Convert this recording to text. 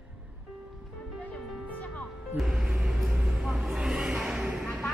还比较有名气哈。